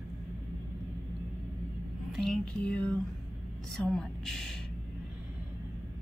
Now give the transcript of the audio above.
Thank you so much.